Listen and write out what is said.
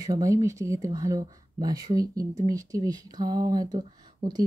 সবাই মিষ্টি খেতে ভালোবাসোই, কিন্তু মিষ্টি বেশি খাওয়াও হয়তো অতি।